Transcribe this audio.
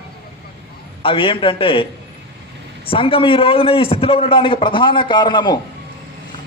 అవి ఏమిటంటే, సంఘం ఈ రోజున ఈ స్థితిలో ఉండడానికి ప్రధాన కారణము.